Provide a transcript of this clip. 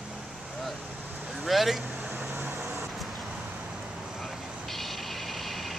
All right. Are you ready?